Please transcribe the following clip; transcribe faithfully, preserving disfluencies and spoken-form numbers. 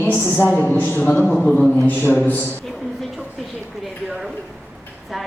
Sizlerle buluşturmanın mutluluğunu yaşıyoruz. Hepinize çok teşekkür ediyorum.